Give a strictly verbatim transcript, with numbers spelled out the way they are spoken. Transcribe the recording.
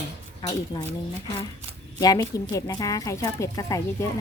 เอาอีกหน่อยนึงนะคะ ยายไม่กินเผ็ดนะคะ ใครชอบเผ็ดก็ใส่เยอะๆนะ